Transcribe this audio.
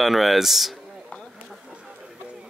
Sunrise.